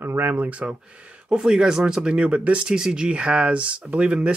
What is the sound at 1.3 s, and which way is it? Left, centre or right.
Speech, centre.